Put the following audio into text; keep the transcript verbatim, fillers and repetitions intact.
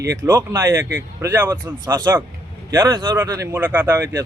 એક લોકનાયક, એક પ્રજાવત્સલ શાસક જ્યારે સૌરાષ્ટ્રની મુલાકાત આવે ત્યારે.